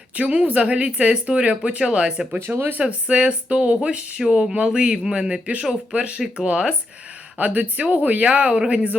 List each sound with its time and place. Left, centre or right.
0.2 s speech: right
7.3 s speech: right